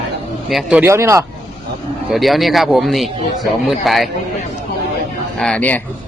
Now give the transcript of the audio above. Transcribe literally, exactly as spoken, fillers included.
เนี่ยตัวเดียวนี่เนาะ ตัวเดียวนี่ครับผมนี่สองหมื่นไป อ่าเนี่ย